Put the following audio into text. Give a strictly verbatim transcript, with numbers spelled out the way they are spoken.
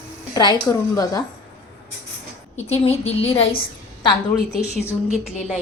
Try करून बघा. इथे मी दिल्ली राईस तांदूळ इथे शिजवून घेतलेला आहे.